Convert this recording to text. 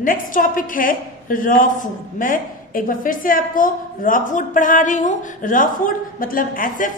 Next topic है raw food. मैं एक बार फिर से आपको रॉ फूड पढ़ा रही हूँ। रॉ फूड मतलब ऐसे